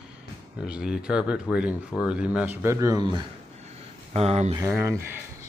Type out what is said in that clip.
There's the carpet waiting for the master bedroom. And